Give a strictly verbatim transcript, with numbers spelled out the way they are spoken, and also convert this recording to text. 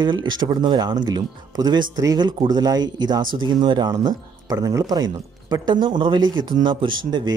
ഇഷ്ടപ്പെടുന്നവരാണെങ്കിലും പൊതുവെ സ്ത്രീകൾ കൂടുതലായി ഇത് ആസ്വദിക്കുന്നവരാണെന്ന് പഠനങ്ങൾ പറയുന്നു. പെട്ടെന്ന് ഉണർവിലേക്ക് എത്തുന്ന പുരുഷന്റെ.